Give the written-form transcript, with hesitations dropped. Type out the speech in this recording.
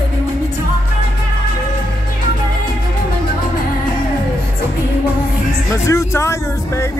Mizzou Tigers, baby.